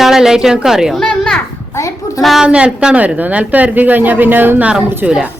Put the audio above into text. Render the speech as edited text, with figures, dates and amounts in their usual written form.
ആളല്ലായിട്ട് ഞങ്ങൾക്ക് അറിയോ? ആ നിലത്താണ് വരുന്നത്. നിലത്ത് വരുതി കഴിഞ്ഞാൽ പിന്നെ അത് നിറം പിടിച്ചൂല.